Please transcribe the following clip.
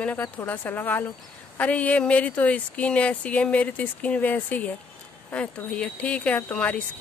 मैंने कहा थोड़ा सा लगा लो। अरे ये मेरी तो स्किन ऐसी है, मेरी तो स्किन वैसी है। तो भैया ठीक है, अब तुम्हारी स्किन।